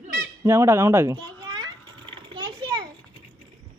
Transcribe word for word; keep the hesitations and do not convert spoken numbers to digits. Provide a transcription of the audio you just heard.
ഞാൻ അങ്ങോട്ടാക്കാം, അങ്ങോട്ടാക്കും.